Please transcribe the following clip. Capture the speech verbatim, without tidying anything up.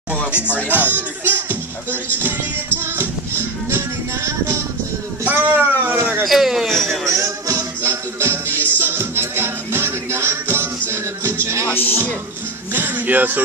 Party. Oh, Hey. Oh shit. Yeah, so.